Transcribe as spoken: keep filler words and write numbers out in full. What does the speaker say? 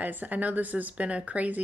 Guys, I know this has been a crazy